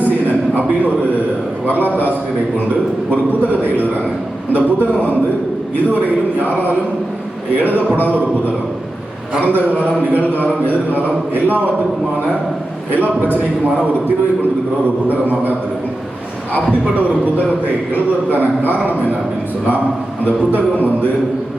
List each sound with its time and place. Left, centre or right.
0.5 s a man's voice: right
1.6 s a sound: left
4.5 s a man's voice: right
9.4 s a man's voice: right
10.3 s a sound: left
11.3 s a man's voice: right
15.1 s a man's voice: right